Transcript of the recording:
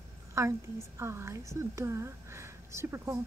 Aren't these eyes? Duh. Super cool.